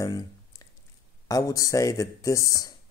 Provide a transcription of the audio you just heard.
I would say that this